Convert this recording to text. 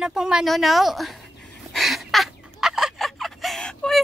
Na pong manonood. Uy.